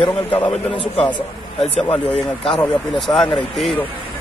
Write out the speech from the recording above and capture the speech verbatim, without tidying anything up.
El cadáver de él en su casa, él se avalió y en el carro había pila de sangre y tiros.